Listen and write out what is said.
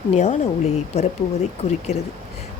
ஞான ஒளியை பரப்புவதை குறிக்கிறது.